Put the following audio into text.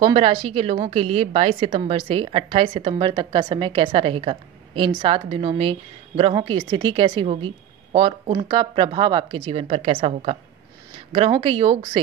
कुंभ राशि के लोगों के लिए 22 सितंबर से 28 सितंबर तक का समय कैसा रहेगा, इन 7 दिनों में ग्रहों की स्थिति कैसी होगी और उनका प्रभाव आपके जीवन पर कैसा होगा। ग्रहों के योग से।